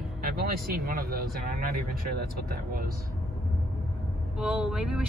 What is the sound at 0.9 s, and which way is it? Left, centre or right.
Speech, right.